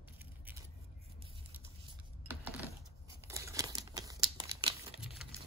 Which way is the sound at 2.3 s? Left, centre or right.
Centre.